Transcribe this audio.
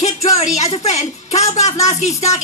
Kip Doherty as a friend, Kyle Broflovski's stock.